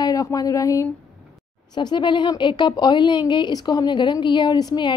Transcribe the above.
बिस्मिल्लाहिर्रहमानिर्रहीम। सबसे पहले हम 1 कप ऑयल लेंगे, इसको हमने गर्म किया और इसमें ऐड।